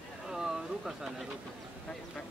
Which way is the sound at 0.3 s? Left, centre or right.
Centre.